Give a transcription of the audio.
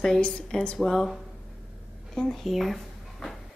Space as well in here.